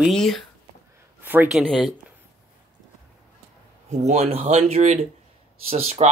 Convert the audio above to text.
We freaking hit 100 subscribers.